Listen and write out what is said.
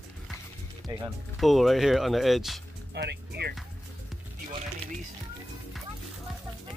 Hey, honey. Oh, right here on the edge. Honey, here. Do you want any of these?